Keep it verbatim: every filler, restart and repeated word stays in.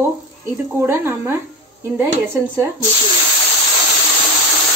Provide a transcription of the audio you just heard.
இது கூட நாம் இந்த எசன்ஸை ஊற்றிடலாம்.